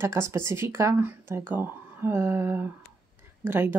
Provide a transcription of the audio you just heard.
Taka specyfika tego grajdołka.